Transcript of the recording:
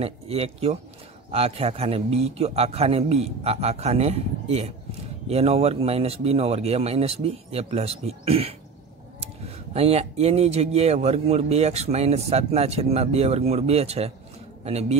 એ કયો, આખે આખાને બી કયો, આખાને બી, આ આખાને એ. એનો વર્ગ માઇનસ બીનો વર્ગ, a minus b, a plus b. અહીંયા એની જગ્યાએ વર્ગમૂળ બે એક્સ માઇનસ સાતના છેદમાં બે વર્ગમૂળ બે છે અને બી.